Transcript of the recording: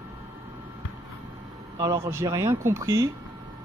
Alors, j'ai rien compris.